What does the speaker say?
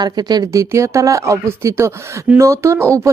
মার্কেটের দ্বিতীয় তলায় অবস্থিত নতুন।